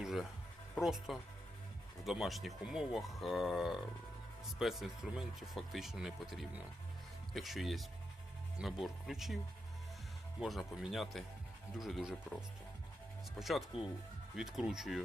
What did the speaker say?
Дуже просто, в домашніх умовах спецінструментів фактично не потрібно. Якщо є набор ключів, можна поміняти дуже-дуже просто. Спочатку відкручую.